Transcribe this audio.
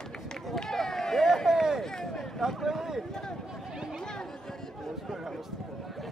イエーイ、かっこいい。面白いな、あの人。